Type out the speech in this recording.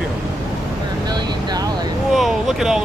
For $1 million. Whoa, look at all